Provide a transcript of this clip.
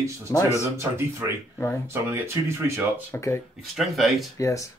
Each, there's Nice. 2 of them. Sorry, D3. Right. So I'm going to get 2 D3 shots. Okay. Strength 8. Yes.